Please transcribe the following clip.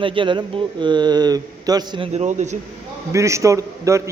Gelelim, bu 4 silindir olduğu için 1.3 4 4.